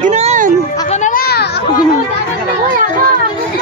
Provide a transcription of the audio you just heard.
Ginan! Ako na lang! Ako na. Uy, ako!